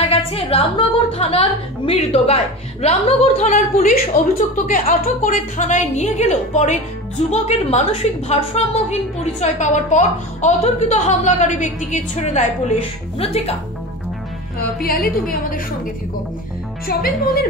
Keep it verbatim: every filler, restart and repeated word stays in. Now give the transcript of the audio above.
গেছে রামনগর থানার মীরদোগায়। রামনগর থানার পুলিশ অভিযুক্তকে আটক করে থানায় নিয়ে গেলেও পরে যুবকের মানসিক ভারসাম্যহীন পরিচয় পাওয়ার পর অতর্কিত হামলাকারী ব্যক্তিকে ছেড়ে দেয় পুলিশ। মৃত্তিকা। পিয়ালি, তুমি আমাদের সঙ্গে থেকো। শপিং মলের।